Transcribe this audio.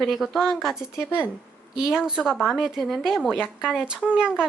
그리고 또 한 가지 팁은 이 향수가 마음에 드는데 뭐 약간의 청량감